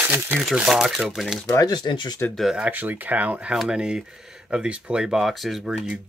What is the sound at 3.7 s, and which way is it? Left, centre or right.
Speech, centre.